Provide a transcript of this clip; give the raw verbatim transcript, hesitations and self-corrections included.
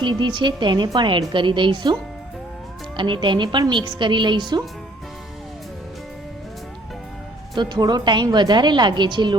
લીધી છે તેને પણ એડ કરી દઈશું અને તેને પણ મિક્સ કરી લઈશું. તો થોડો ટાઈમ વધારે લાગે છે.